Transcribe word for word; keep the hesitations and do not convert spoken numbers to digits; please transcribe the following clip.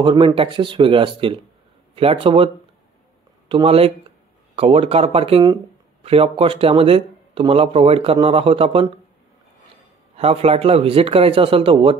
Government taxes वेगळे असतील. फ्लॅटसोबत तुम्हाला एक covered car parking free of cost यामध्ये तुम्हाला प्रोव्हाइड करणार आहोत आपण. ह्या फ्लॅटला व्हिजिट करायचं असेल तर वर.